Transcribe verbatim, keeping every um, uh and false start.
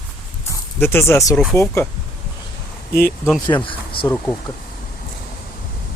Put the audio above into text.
Д Т З сорок і Донфенг сорок.